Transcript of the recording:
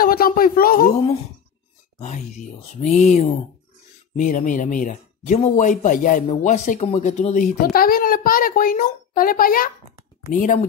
Están muy flojo. ¿Cómo? Ay, Dios mío. Mira, mira, mira. Yo me voy a ir para allá y me voy a hacer como que tú no dijiste. Pues está bien, no le pares, güey, no. Dale para allá. Mira,